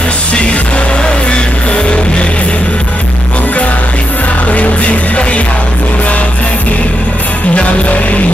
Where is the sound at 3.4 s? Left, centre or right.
Left.